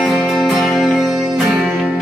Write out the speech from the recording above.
(no speech)